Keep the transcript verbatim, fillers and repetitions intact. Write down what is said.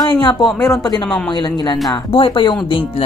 Ngayon nga po, meron pa din namang mangilan-ngilan na buhay pa yung dink nila.